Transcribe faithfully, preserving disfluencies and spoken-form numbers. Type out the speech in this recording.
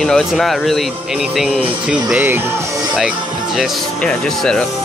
You know, it's not really anything too big. Like, it's just, yeah, just set up.